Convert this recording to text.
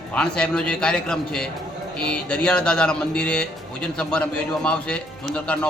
ભાણ સાહેબનો જે કાર્યક્રમ છે એ દરિયાળા દાદાના મંદિરે ભોજન સમારંભ યોજવામાં આવશે. સુંદરકાંડનો.